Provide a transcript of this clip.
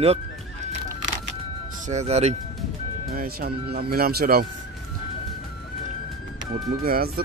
Nước. Xe gia đình 255 triệu đồng. Một mức giá rất.